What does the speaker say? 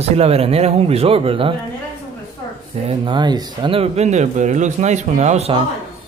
Sí, La Veranera es un resort, ¿verdad? La Veranera es un resort. Yeah, nice. I've never been there, but it looks nice from the outside.